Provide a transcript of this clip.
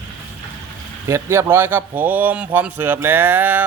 เสร็จเรียบร้อยครับผมพร้อมเสิร์ฟแล้ว